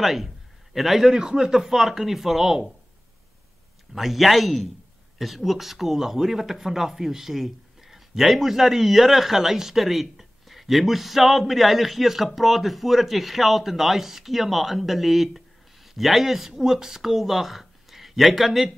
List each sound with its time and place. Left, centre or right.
0.0 s speech: centre
1.1 s speech: centre
3.9 s speech: centre